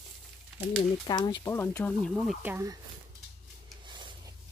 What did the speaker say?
Bây giờ mình cá nó chỉ bỏ lần cho mình mua mình cá.